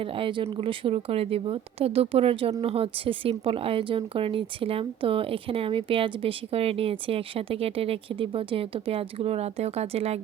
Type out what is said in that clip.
আয়োজনগুলো শুরু করে দিব। তো দুপুরের জন্য হচ্ছে সিম্পল আয়োজন করে নিচ্ছিলাম। তো এখানে আমি পেঁয়াজ বেশি করে নিয়েছি, একসাথে কেটে রেখে দিব, যেহেতু পেঁয়াজগুলো রাতেও কাজে লাগবে।